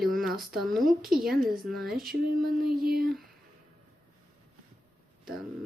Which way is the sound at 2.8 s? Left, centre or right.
Right.